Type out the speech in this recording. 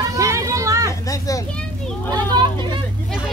Can I go last? Next.